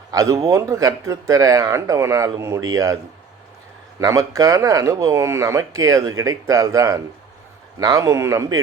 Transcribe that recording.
அதுபோன்று கற்றுத்தர ஆண்டவனாலும் முடியாது. நமக்கான அனுபவம் நமக்கே அது கிடைத்தால்தான் நாமும் நம்பி.